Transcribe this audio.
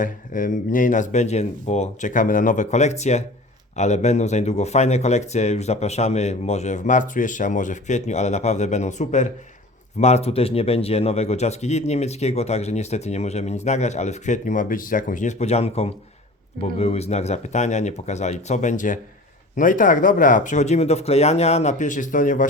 Mniej nas będzie, bo czekamy na nowe kolekcje, ale będą za niedługo fajne kolekcje, już zapraszamy, może w marcu jeszcze, a może w kwietniu, ale naprawdę będą super. W marcu też nie będzie nowego Just Kick It niemieckiego, także niestety nie możemy nic nagrać, ale w kwietniu ma być z jakąś niespodzianką, bo były znak zapytania, nie pokazali, co będzie. No i tak, dobra, przechodzimy do wklejania. Na pierwszej stronie właśnie.